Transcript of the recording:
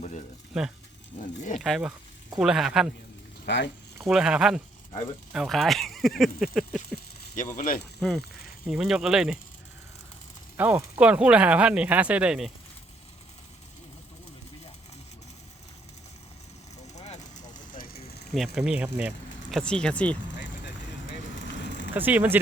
บ่ได้เลย นะ นั่นนี่ ขายบ่คู่ละ5,000 ขาย คู่ละ5,000 ขายไป เอาขาย เก็บเอาไปเลย นี่มันยกกันเลยนี่ เอ้าก้อนคู่ละ5,000นี่หาใช้ได้นี่ แหนบก็มีครับแหนบคัสซี่คัสซี่คัสซี่มันสิ